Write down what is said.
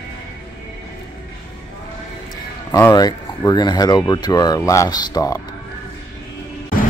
All right, we're going to head over to our last stop.